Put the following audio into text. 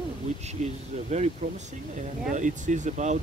Which is very promising, and it is about